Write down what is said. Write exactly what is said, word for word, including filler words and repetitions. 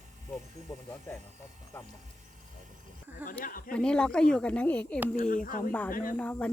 โดมขึ้นบนมันย้อนแสงอ่ะก็ต่ำอ่ะ วันนี้เราก็อยู่กับนางเอก เอ็ม วี ของบ่าวนุเนาะวัน